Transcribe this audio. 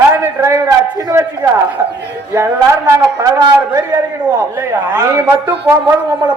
Driver ஆச்சுன்னு வச்சுக்க, எல்லாரும் நாங்க 16 பேர் இறங்கிடுவோம். இல்லையா? நீ மட்டும் போகும்போது உங்களை.